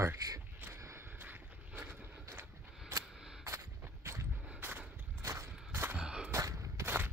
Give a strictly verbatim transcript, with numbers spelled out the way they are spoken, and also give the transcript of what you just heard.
Arch.